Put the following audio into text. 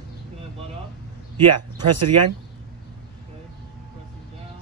Can I let up? Yeah, press it again. Okay, pressing down.